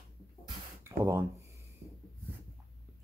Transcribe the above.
Hold on.